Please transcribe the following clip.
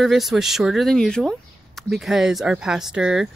Service was shorter than usual because our pastor